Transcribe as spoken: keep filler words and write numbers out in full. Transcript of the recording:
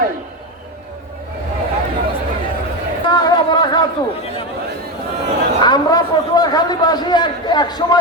আমরা পটুয়াখালীবাসী এক সময়।